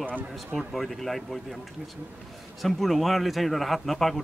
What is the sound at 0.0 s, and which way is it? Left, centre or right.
Speech, right.